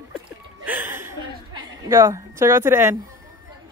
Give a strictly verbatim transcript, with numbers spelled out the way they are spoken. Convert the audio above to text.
Go. Check out to the end.